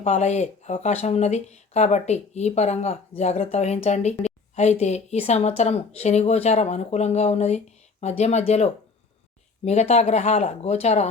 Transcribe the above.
పాలయ్యే అవకాశం ఉన్నది. కాబట్టి ఈ పరంగా జాగ్రత్త వహించండి. అయితే ఈ సంవత్సరము శని గోచారం అనుకూలంగా ఉన్నది. మధ్య మధ్యలో మిగతా గ్రహాల గోచార.